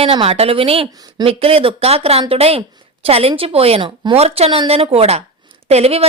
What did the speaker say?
మాటలు విని మిక్కిలి దుఃఖాక్రాంతుడై చలించిపోయెను, మూర్ఛనొందెను కూడా. తెలివి.